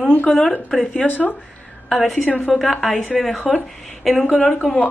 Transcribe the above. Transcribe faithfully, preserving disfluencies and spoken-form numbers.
Un color precioso, a ver si se enfoca, ahí se ve mejor, en un color como